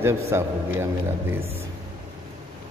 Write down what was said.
गजब सा हो गया मेरा देश।